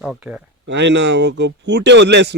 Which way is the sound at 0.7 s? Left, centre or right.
Right.